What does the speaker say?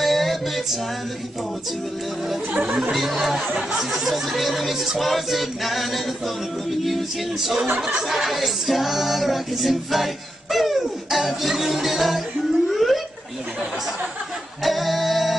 Appetite, looking forward to a little afternoon delight. Since it's all together makes the sparks ignite, and the thought of rubbing you is getting so exciting. Skyrockets in flight, woo, afternoon delight. I love you guys.